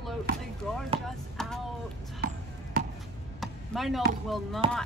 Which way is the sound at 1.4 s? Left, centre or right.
Centre.